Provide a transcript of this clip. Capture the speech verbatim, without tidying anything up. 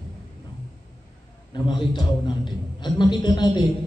No? Na makita ho natin. At makita natin.